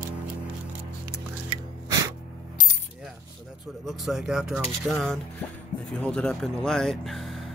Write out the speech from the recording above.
Yeah, so that's what it looks like after I was done. If you hold it up in the light.